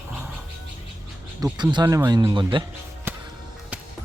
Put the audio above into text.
높은 산에만 있는 건데?